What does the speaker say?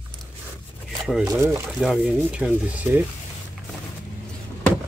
Şöyle klavyenin kendisi.